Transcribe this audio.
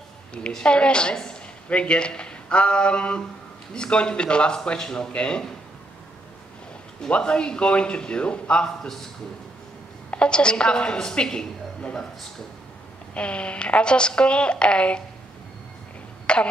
English. Very nice. Very good. This is going to be the last question, okay? What are you going to do after school? After school. After the speaking, not after school. After school, I come.